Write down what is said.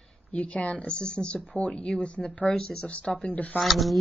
You can assist and support you within the process of stopping defining